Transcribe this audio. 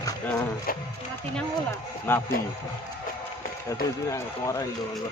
হ্যাঁ। নাতি না হোলা? নাতি। এত দিন আগে তোমার আনলো।